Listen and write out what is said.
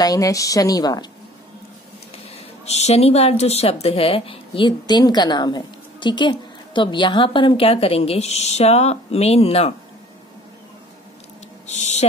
Line है शनिवार। शनिवार जो शब्द है ये दिन का नाम है, ठीक है। तो अब यहां पर हम क्या करेंगे, श में न, श।